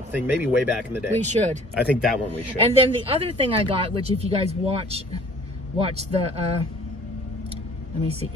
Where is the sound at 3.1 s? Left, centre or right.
Centre.